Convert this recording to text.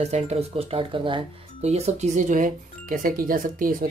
Centre उसको start करना है। तो ये सब चीज़ें जो है कैसे की जा सकती है, इसमें।